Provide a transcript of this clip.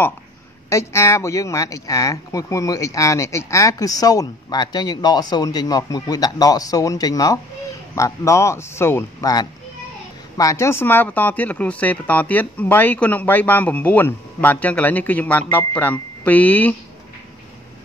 XA របស់យើងប៉ុន្មាន XA ក្មួយៗមើល XA នេះ XA គឺ0បាទអញ្ចឹងយើងដក0ចេញមកក្មួយៗដាក់ដក0ចេញមកបាទដក0បាទបាទអញ្ចឹងស្មើបន្តទៀតលោកគ្រូសេបន្តទៀត3គុណនឹង3បាន9បាទអញ្ចឹងកន្លែងនេះគឺយើងបាន17។